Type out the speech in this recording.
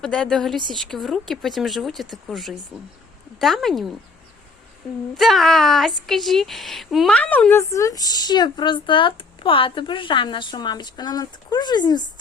Попадає до Галюсічки в руки, потім живуть отаку жизнь. Да, Манюнь? Да, скажи, мама у нас вообще просто отпад. Обожаем нашу мамочку. Она нам таку жизнь.